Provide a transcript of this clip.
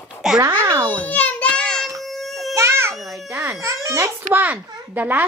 Brown. I'm done. You are done. Next one. The last.